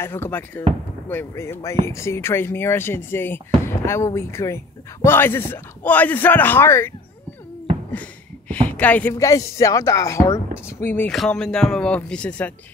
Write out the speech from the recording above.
I will go back to my see Trace me and say I will be great. Well, I just saw the heart. Guys, if you guys saw the heart, just leave me a comment down below if you said that.